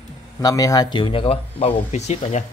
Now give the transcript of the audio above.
52 triệu nha các bác, bao gồm phí ship rồi nha.